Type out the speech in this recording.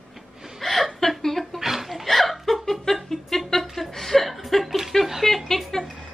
Are you okay? Are you okay?